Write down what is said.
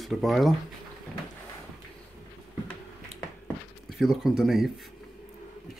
To the boiler. If you look underneath, you